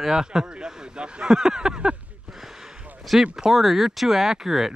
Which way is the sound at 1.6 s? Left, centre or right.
Centre.